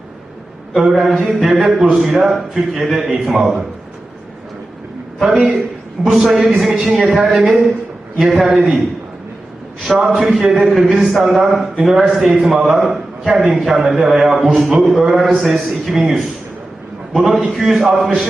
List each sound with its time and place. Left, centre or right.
0.8 s a man's voice: centre
5.2 s a man's voice: centre
10.0 s a man's voice: centre